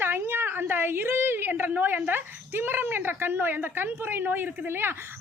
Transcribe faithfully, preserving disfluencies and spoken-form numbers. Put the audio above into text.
அஞ்ஞா அந்த இருள் என்ற நோய், அந்த திமிரம் என்ற கண் நோய், அந்த கண்புரை நோய் இருக்குது இல்லையா?